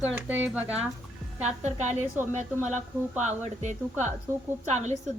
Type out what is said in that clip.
कळतंय बघा. त्यात तर काय नाही, सौम्या तू मला खूप आवडते, तू खूप चांगली सुद्धा.